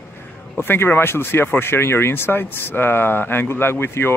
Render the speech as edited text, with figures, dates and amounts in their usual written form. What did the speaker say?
Well, thank you very much, Lucia, for sharing your insights, and good luck with your